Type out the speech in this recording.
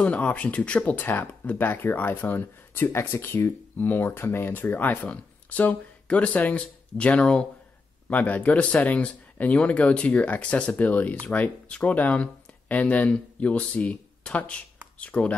An option to triple tap the back of your iPhone to execute more commands for your iPhone. So go to settings, general, my bad, go to settings, and you want to go to your accessibilities, right? Scroll down, and then you will see touch. Scroll down.